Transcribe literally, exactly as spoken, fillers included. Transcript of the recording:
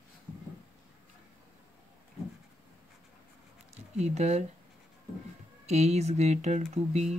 Either A is greater to B.